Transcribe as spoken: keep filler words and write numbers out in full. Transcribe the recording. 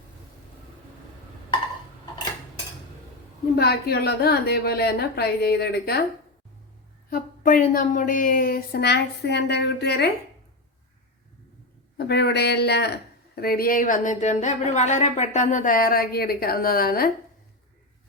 ഇനി ബാക്കിയുള്ളത് അതേപോലെ തന്നെ ഫ്രൈ ചെയ്തെടുക്കാം. അപ്പോഴും നമ്മുടെ സ്നാക്സ് കണ്ട കൂട്ടുകാരെ, അപ്പോഴിവിടെ എല്ലാം റെഡിയായി വന്നിട്ടുണ്ട്. അപ്പോൾ വളരെ പെട്ടെന്ന് തയ്യാറാക്കി എടുക്കാവുന്നതാണ്.